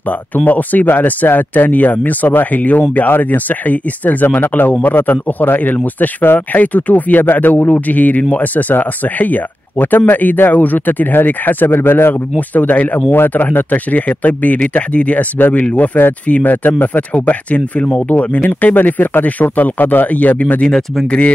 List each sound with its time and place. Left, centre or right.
0.5 s speech: left
13.1 s speech: left
20.6 s speech: centre